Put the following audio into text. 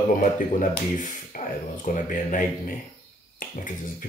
Vamatiko na beef, it was gonna be a nightmare. People.